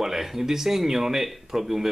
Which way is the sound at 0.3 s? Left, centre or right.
Centre.